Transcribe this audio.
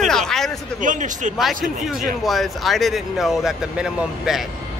No, I understood the rules. You understood My confusion was I didn't know that the minimum bet.